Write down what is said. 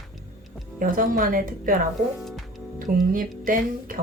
여성만의 특별하고 독립된